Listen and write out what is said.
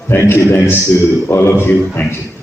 Thank you, thanks to all of you. Thank you.